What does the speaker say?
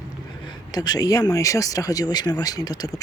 Także i ja, moja siostra chodziłyśmy właśnie do tego.